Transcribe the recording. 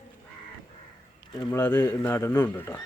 നമ്മളത് നടണുണ്ട് കേട്ടോ.